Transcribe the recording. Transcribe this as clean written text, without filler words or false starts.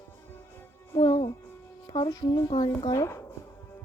뭐야? 바로 죽는 거 아닌가요?